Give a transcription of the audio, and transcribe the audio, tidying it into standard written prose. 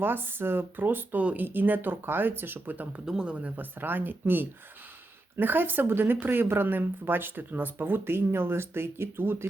Вас просто і не торкаються, щоб ви там подумали, вони вас ранять. Ні. Нехай все буде неприбраним. Бачите, тут у нас павутиння лежить, і тут, і